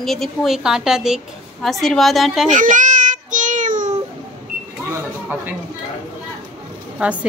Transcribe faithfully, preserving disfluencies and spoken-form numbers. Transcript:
ये देखो एक आटा देख, आशीर्वाद आटा है क्या? ये वाला तो खाते हैं।